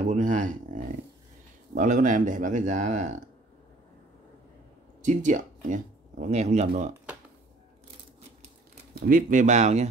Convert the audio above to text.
42. Đấy. Bảo lấy con này em để bán cái giá là 9 triệu nhé, có nghe không nhầm đâu ạ. VIP V3 nhé.